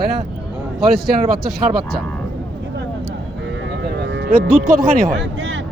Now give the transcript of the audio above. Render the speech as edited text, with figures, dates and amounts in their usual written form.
তাই না? হলস্টেইনের বাচ্চা, ষাঁড় বাচ্চা। এটা দুধ কতখানি হয়?